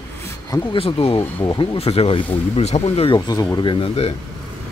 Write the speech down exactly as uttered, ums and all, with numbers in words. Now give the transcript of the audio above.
한국에서도 뭐 한국에서 제가 뭐 이불 사본 적이 없어서 모르겠는데.